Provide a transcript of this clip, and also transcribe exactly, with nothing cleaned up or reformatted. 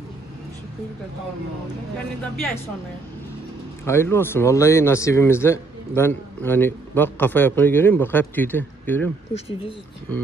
İşte kuyruk da tamamen olacak. Yani da bir ay sonra ya. Hayırlı olsun. Vallahi nasibimizde ben hani bak kafa yapını görüyor musun? Bak hep tüyde. Görüyor musun? Kuş tüyü.